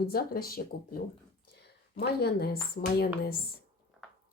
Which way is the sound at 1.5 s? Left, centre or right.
Left.